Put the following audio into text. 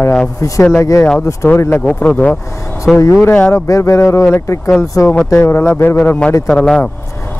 ಅಫಿಷಿಯಲಾಗಿ ಯಾವುದು ಸ್ಟೋರ್ ಇಲ್ಲ ಗೋಪ್ರೋದು. ಸೊ ಇವರೇ ಯಾರೋ ಬೇರೆ ಬೇರೆಯವರು ಎಲೆಕ್ಟ್ರಿಕಲ್ಸು ಮತ್ತು ಇವರೆಲ್ಲ ಬೇರೆ ಬೇರೆಯವ್ರು ಮಾಡಿರ್ತಾರಲ್ಲ.